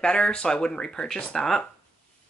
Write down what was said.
Better, so I wouldn't repurchase that.